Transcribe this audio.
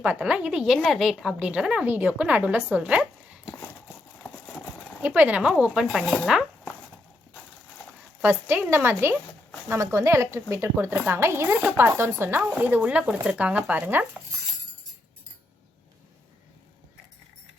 பார்த்தலாம். இது என்ன ரேட் அப்படின்றத நான் வீடியோக்கு நடுவில் சொல்கிறேன். இப்போ இதை நம்ம ஓப்பன் பண்ணிடலாம். ஃபஸ்ட்டு இந்த மாதிரி நமக்கு வந்து எலக்ட்ரிக் பீட்டர் கொடுத்துருக்காங்க. இதற்கு பார்த்தோன்னு சொன்னால் இது உள்ளே கொடுத்துருக்காங்க பாருங்கள்.